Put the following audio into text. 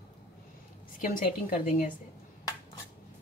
इसकी हम सेटिंग कर देंगे ऐसे।